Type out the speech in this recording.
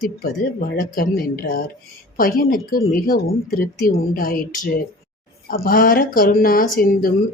பிரார்த்திப்பது வழக்கம் என்றார். பையனுக்கு மிகவும் திருப்தி உண்டாயிற்று. அபார கருணா சிந்தும்.